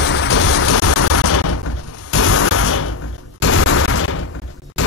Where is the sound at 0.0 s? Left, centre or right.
Left.